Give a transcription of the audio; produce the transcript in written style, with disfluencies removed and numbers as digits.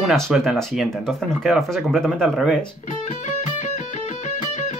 Una suelta en la siguiente. Entonces nos queda la frase completamente al revés.